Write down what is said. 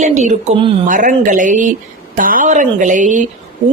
இருக்கும் மரங்களை, தாவரங்களை.